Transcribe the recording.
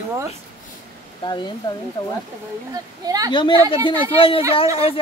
¿Vos? Está bien, está bien, está bueno. Mira, yo miro que tiene sueño ese.